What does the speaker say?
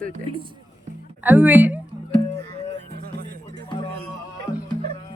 ಅವೇ.